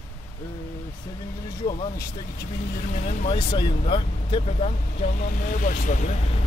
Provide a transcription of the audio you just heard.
Sevindirici olan işte 2020'nin Mayıs ayında tepeden canlanmaya başladı.